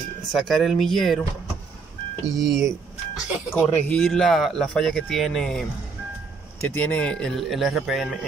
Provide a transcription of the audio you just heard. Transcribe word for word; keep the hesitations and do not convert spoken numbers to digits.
Sacar el millero y corregir la, la falla que tiene, que tiene el, el R P M.